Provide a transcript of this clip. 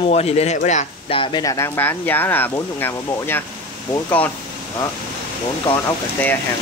Mua thì liên hệ với Đạt. Bên Đạt đang bán giá là 40.000 một bộ nha. 4 con. Đó, 4 con ốc cà te hàng.